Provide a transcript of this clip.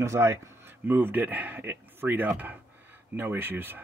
As I moved it, it freed up, no issues.